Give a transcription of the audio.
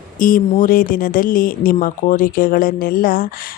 ಈ ಮೂರೇ ದಿನದಲ್ಲಿ ನಿಮ್ಮ ಕೋರಿಕೆಗಳನ್ನೆಲ್ಲ.